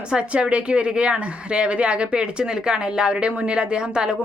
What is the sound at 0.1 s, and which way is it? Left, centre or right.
A woman's voice, right.